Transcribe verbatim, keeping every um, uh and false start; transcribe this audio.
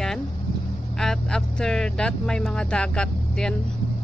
Yan. At after that, may mga dagat din.